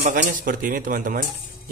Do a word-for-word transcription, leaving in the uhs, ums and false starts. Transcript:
Makanya seperti ini teman-teman.